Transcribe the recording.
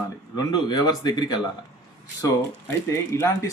రెండు వేవర్స్ దగ్గరికి వెళ్ళాలి. సో అయితే ఇలాంటి.